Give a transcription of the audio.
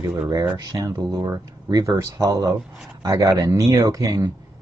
Regular rare, Chandelure, Reverse Holo. I got a Nidoking.